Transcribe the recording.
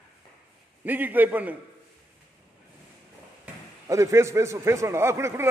நீ kick try பண்ணு. அது face face face வேண்டாம். குடு குடு.